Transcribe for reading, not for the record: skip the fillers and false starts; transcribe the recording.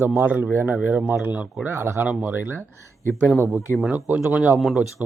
இந்த மாடல் வேணாம், வேறு மாடல்னால் கூட அழகான முறையில் இப்போ நம்ம புக்கிங் பண்ண கொஞ்சம் கொஞ்சம் அமௌண்ட் வச்சுக்கோங்க.